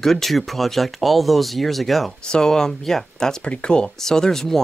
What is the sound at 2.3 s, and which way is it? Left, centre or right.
Speech, centre.